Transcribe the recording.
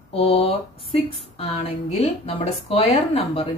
or 6 ആണെങ്കിൽ നമ്മുടെ square number.